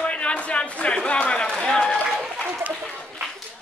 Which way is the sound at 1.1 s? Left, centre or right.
Left.